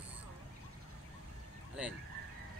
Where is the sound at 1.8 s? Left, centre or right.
Centre.